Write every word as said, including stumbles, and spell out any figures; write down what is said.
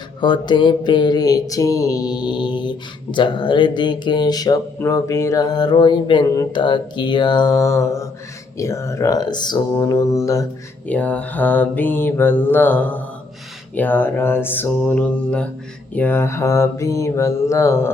হতে পেরেছি, যার দিকে স্বপ্ন বীরা রইবেন তাকিয়া। ইয়া রাসূলুল্লাহ, ইয়া হাবিবাল্লাহ, ইয়া রাসূলুল্লাহ, ইয়া হাবিবাল্লাহ।